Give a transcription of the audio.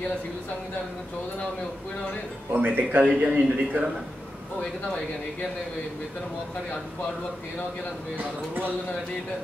කියලා සිවිල් සංවිධානයක චෝදනාව මේ ඔප්පු වෙනව නේද? ඔව්, මෙතෙක් කල් හිටියනේ ඉන්ටර්ඩික්ට් කරන්න. ඔව්, ඒක තමයි. ඒ කියන්නේ මෙතන මොකක් හරි අඩුපාඩුවක් තියෙනවා කියලා මේ අර හොරු අල්ලන වැඩේට.